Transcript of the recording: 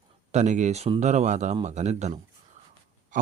ತನಗೆ ಸುಂದರವಾದ ಮಗನಿದ್ದನು.